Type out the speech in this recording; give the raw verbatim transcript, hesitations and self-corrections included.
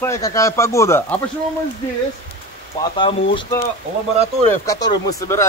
Какая погода! А почему мы здесь? Потому что лаборатория, в которой мы собираем